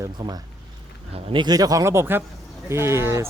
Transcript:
มเข้ามา ครับอันนี้คือเจ้าของระบบครับที่